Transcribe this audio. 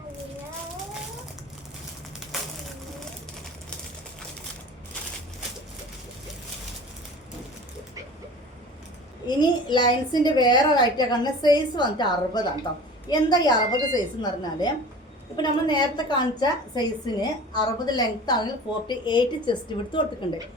ഇനി ലൈൻസിന്റെ വേറെ ഐറ്റം കാണുന്ന സൈസ് വന്നിട്ട് 60 ആണ് കേട്ടോ. എന്താ ഈ 60 സൈസ് എന്ന് പറഞ്ഞാൽ, ഇപ്പം നമ്മൾ നേരത്തെ കാണിച്ച സൈസിന് 60 ലെങ്ത് ആണെങ്കിൽ 48 ചെസ്റ്റ് വിടുത്ത് കൊടുത്തിട്ടുണ്ട്.